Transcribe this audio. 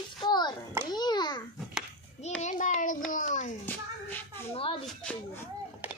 سکور نہیں ہے جیویں بیٹ بنا دتی۔